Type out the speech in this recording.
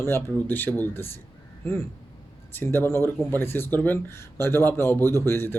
আমি আপনার উদ্দেশ্যে বলতেছি। চিন্তা ভাবনা করে কোম্পানি চেঞ্জ করবেন, নয়তো আপনি অবৈধ হয়ে যেতে।